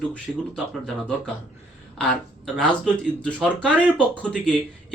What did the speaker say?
সেগুলো তো আপনার জানা দরকার। আর রাজনৈতিক সরকারের পক্ষ থেকে।